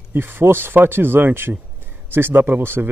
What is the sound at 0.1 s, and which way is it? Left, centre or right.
Speech, right.